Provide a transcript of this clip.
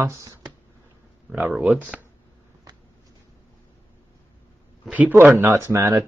Robert Woods. People are nuts, man.